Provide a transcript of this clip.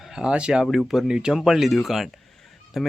આ છે આપણી ઉપરની ચંપલની દુકાન. તમે.